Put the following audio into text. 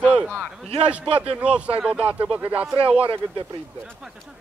Bă, ieși, bă, din offside odată, bă, că de a treia oară când te prinde.